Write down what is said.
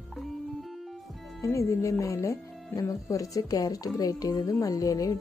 ഇനി ഇതിന്റെ മേലെ നമുക്ക് കുറച്ച് ക്യാരറ്റ് ഗ്രേറ്റ് ചെയ്തതും മല്ലിയിലയും.